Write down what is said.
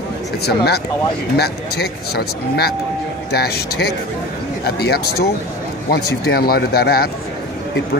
It's a Maptek, so it's Map-Tech at the App Store. Once you've downloaded that app, it brings